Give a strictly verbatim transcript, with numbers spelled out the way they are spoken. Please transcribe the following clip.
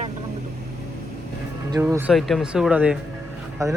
Juice items ഇവിടെ അതെ. അതിന്.